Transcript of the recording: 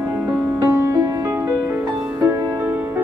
(no speech)